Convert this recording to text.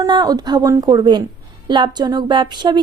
উদ্ভাবন করবেন। লাভজনক ব্যবসা।